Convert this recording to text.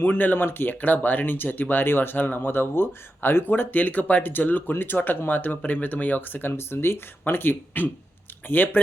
3 నెలలు మనకి ఎక్కడా భారీ నుంచి అతి భారీ వర్షాలు నమోదవ్వు. అవి కూడా తేలికపాటి జల్లులు కొన్ని చోట్లకు మాత్రమే పరిమితమయ్యే అవకాశం కనిపిస్తుంది. మనకి ఏప్రిల్.